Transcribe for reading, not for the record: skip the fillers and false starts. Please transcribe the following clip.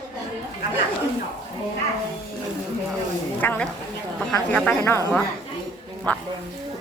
จังเด้อ บางครั้งสิเอาไปให้น้องบ่ บ่